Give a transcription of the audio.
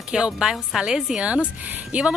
Aqui é o bairro Salesianos e vamos